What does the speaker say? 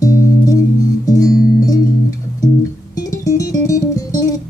(no speech)